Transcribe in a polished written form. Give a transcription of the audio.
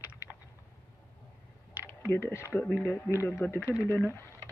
Dia tak expert bila kata ke bila nak.